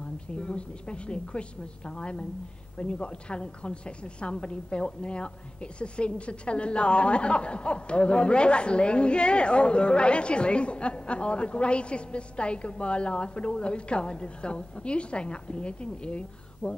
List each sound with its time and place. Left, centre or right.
0.0 s a woman's voice: left